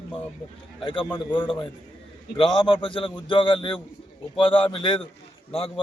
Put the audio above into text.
High command కోరడం అయింది. గ్రామ ప్రజలకు ఉద్యోగాలు లేవు, ఉపాధి హామీ లేదు. నాకు.